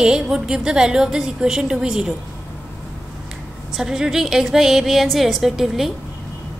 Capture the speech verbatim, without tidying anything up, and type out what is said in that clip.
A would give the value of this equation to be zero. Substituting x by a, b and c respectively.